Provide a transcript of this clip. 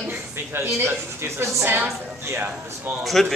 Because in it for the sound? Yeah, the small. Could be.